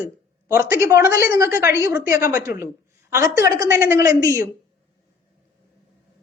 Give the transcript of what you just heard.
പുറത്തേക്ക് പോണതല്ലേ നിങ്ങൾക്ക് കഴുകി വൃത്തിയാക്കാൻ പറ്റുള്ളൂ. അകത്ത് കിടക്കുന്നതിനെ നിങ്ങൾ എന്ത് ചെയ്യും?